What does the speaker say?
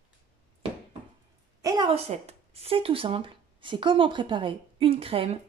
Et la recette, c'est tout simple, c'est comment préparer une crème.